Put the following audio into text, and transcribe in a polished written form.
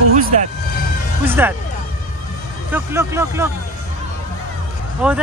Who's that? Who's that? Look, look, look, look. Oh,